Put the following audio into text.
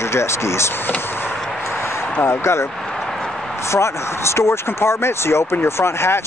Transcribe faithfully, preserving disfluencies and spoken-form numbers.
Jet skis. Uh, I've got a front storage compartment, so you open your front hatch.